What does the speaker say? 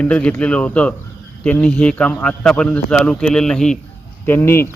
Tender घेतलेलं होतं, त्यांनी हे काम आत्तापर्यंत चालू केलेलं नाही. त्यांनी.